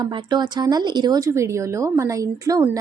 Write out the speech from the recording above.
Back to our channel. ఈరోజు వీడియోలో మన ఇంట్లో ఉన్న